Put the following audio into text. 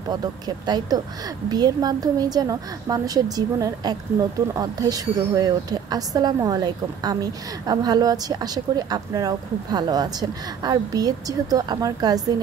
পদক্ষেপ, তাই তো? বিয়ের মাধ্যমেই যেন মানুষের জীবনের এক নতুন অধ্যায় শুরু হয়ে ওঠে। আসসালামু আলাইকুম, আমি ভালো আছি, আশা করি আপনারাও খুব ভালো আছেন। আর বিয়ের যেহেতু আমার কাজিন।